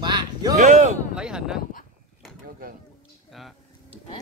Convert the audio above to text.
Ba, vô. Lấy hình đó. Đó.